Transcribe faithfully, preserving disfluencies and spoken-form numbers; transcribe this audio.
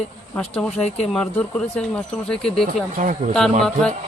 মাস্টারমশাইকে মারধর করেছে। আমি মাস্টারমশাইকে দেখলাম, কারা করেছে মারধর? তার মাথায়।